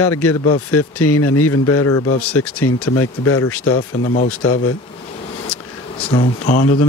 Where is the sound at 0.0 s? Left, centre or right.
Left.